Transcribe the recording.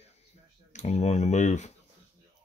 I'm going to move.